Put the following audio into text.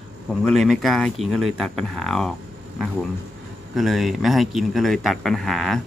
ผมก็เลยไม่กล้าให้กินก็เลยตัดปัญหาออกนะครับผม ก็เลยไม่ให้กินก็เลยตัดปัญหา